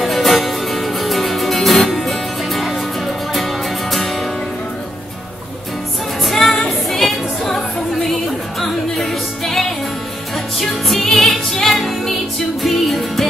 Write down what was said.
Sometimes it's hard for me to understand, but you're teaching me to be a